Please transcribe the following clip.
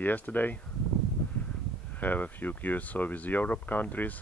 Yesterday have a few QSO with Europe countries.